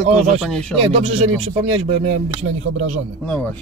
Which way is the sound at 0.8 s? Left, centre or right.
Centre.